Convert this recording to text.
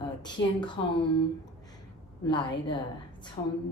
天空来的，从。